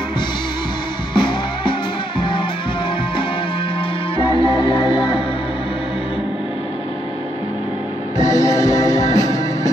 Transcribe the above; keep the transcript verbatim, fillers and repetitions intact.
(no speech)